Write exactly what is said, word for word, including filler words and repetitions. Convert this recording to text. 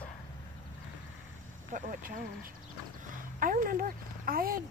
But what challenge? I remember I had.